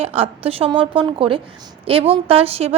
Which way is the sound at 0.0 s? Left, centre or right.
Right.